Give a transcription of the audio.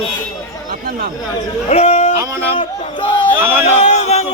আপনার নাম? আমার নাম।